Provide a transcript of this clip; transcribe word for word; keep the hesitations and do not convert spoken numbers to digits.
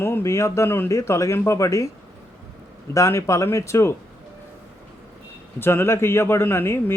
మీ యొద్ద నుండి తొలగింపబడి దాని ఫలమిచ్చు జనులకియ్యబడునని.